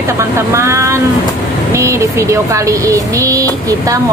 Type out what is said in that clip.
Teman-teman, nih di video kali ini kita mau